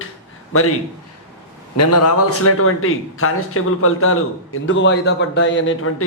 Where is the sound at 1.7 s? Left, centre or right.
Left.